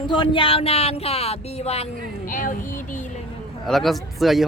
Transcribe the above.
ทนยาวนานค่ะ B1 LED เลยนะคะ แล้วก็เสื้อยี่